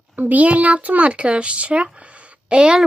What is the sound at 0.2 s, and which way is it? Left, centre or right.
Speech, right.